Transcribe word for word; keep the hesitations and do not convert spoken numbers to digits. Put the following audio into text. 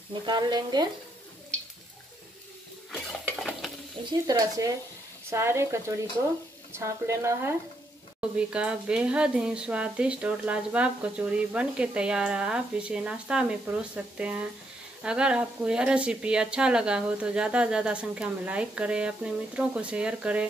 निकाल लेंगे। इसी तरह से सारे कचौड़ी को छांक लेना है। गोभी का बेहद ही स्वादिष्ट और लाजवाब कचौड़ी बन के तैयार है। आप इसे नाश्ता में परोस सकते हैं। अगर आपको यह रेसिपी अच्छा लगा हो तो ज़्यादा से ज़्यादा संख्या में लाइक करें, अपने मित्रों को शेयर करें।